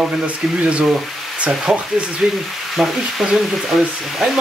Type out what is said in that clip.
Wenn das Gemüse so zerkocht ist. Deswegen mache ich persönlich jetzt alles auf einmal.